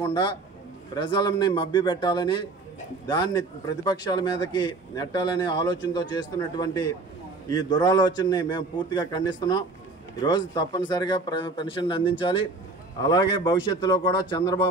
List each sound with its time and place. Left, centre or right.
0.0 s a man's voice: centre